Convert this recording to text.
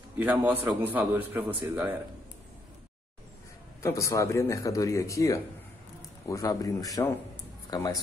E já mostro alguns valores para vocês, galera. Então, pessoal, abri a mercadoria aqui, ó. Hoje eu abri no chão, fica mais